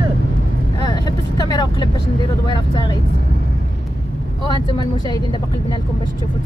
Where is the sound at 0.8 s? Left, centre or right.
Centre.